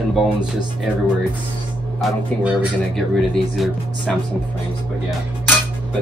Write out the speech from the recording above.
And bones just everywhere. I don't think we're ever gonna get rid of these. They're Samsung frames, but yeah. But